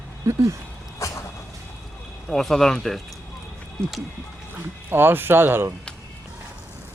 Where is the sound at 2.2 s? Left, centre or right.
Centre.